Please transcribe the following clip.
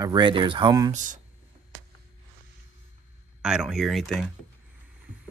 I've read there's hums. I don't hear anything.